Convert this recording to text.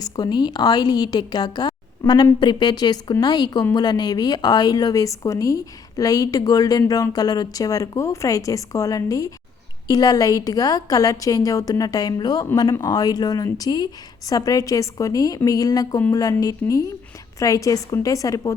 చేసుకొని oil heat ఎక్కాక మనం prepare చేసుకున్న ఈ కొమ్ములు అనేవి ఆయిల్లో వేసుకొని light golden brown colour వచ్చే వరకు ఫ్రై చేసుకోవాలండి. ఇలా లైట్గా కలర్ చేంజ్ అవుతున్న టైంలో మనం ఆయిల్లో నుంచి సపరేట్ చేసుకొని మిగిలిన కొమ్ములన్నిటినీ ఫ్రై చేసుకుంటే సరిపోతుంది.